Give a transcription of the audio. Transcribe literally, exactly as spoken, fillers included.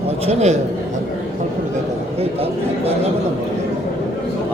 아, 전에 한 팔 퍼센트 됐다가 거의 다, 다 잡았나 모르겠네.